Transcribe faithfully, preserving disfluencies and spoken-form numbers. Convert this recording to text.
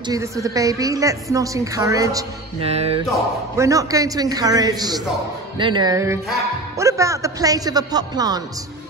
Do this with a baby. Let's not encourage. No. Dog. We're not going to encourage. No, no. Cat. What about the plate of a pot plant?